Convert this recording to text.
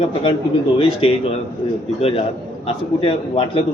प्रकार तुम्ही दोघेही स्टेजवर दिग्गज आहात, असं कुठे वाटलं?